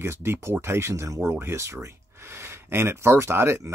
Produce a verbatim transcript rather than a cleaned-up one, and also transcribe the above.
Biggest deportations in world history. And at first I didn't